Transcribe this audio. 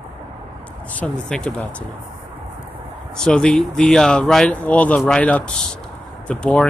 Something to think about today. So all the write-ups, the boring.